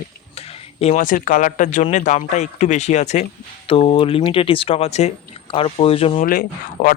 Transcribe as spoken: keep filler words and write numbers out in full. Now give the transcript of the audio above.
এই মাছের কালারটার জন্যে দামটা একটু বেশি আছে। তো লিমিটেড স্টক আছে, কারো প্রয়োজন হলে।